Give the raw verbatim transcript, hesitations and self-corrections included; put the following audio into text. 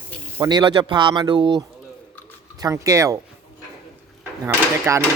วันนี้เราจะพามาดู ช่างแก้ว นะครับในการ